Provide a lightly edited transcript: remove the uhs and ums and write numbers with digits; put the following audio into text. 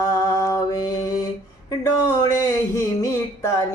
डोळेही मिटता.